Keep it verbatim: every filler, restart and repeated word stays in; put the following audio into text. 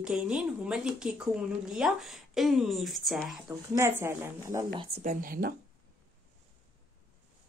كاينين هما اللي كيكونوا ليا المفتاح. Donc مثلا، على الله تبان هنا.